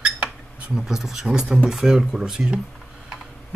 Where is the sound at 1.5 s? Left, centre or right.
Centre.